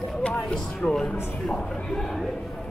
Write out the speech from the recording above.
Destroy the.